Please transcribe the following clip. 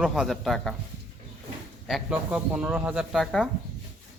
হাজার টাকা, 1,15,000 টাকা।